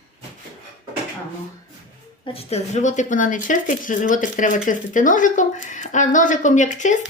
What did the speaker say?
А, ну. Бачите, животик вона не чистить, животик треба чистити ножиком, а ножиком як чистити,